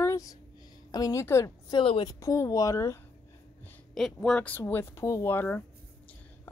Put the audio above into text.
I mean, you could fill it with pool water. It works with pool water.